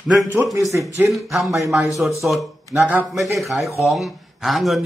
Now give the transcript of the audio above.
1 ชุดมี 10 ชิ้น ทำใหม่ๆ สดๆ นะครับ ไม่ใช่ขายของหาเงิน